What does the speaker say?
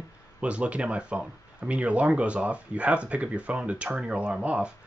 was looking at my phone. I mean, your alarm goes off, you have to pick up your phone to turn your alarm off.